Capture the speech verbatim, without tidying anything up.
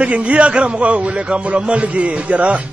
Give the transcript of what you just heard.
Ngiya karamɔgɔ wele k'an bolo Maliki Jara.